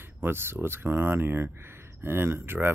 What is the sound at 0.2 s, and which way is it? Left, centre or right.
Speech, right.